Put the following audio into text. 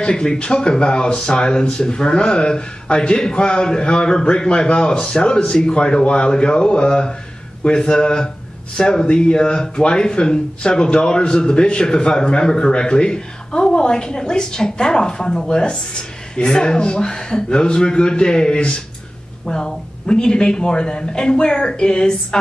Technically took a vow of silence, Inferna. I did, however, break my vow of celibacy quite a while ago with the wife and several daughters of the bishop, if I remember correctly. Oh, well, I can at least check that off on the list. Yes, so, those were good days. Well, we need to make more of them. And where is